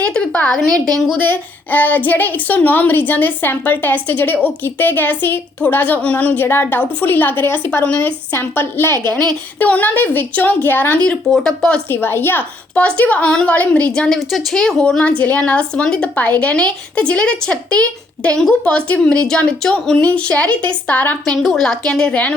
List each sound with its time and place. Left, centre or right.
0.0 s a woman's voice: centre
1.2 s a woman's voice: left
6.0 s a woman's voice: centre; by 9.0 s left
9.6 s a woman's voice: left
11.0 s speech: centre
11.9 s a woman's voice: left
14.1 s speech: centre
20.0 s a woman's voice: left
21.2 s speech: centre